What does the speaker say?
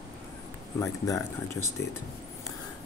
Like that, I just did.